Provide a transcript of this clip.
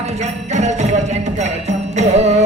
Shankara Shiva Shankara Shambho.